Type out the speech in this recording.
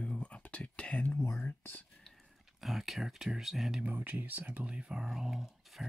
Up to 10 words. Characters and emojis, I believe, are all fair.